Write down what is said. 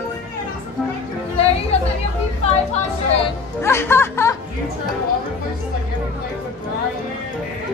There you go, then you'll be 500. Do you travel other places? Like, have you played with Brian?